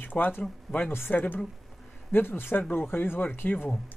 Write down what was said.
24, vai no cérebro. Dentro do cérebro localiza o arquivo.